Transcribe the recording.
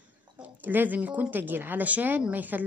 لازم يكون تقيل علشان ما يخلي.